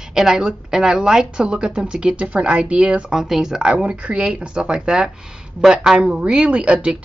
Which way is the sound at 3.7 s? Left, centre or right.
Right.